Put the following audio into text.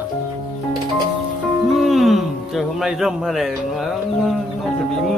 Trời hôm nay râm hay là nó chuẩn bị mưa.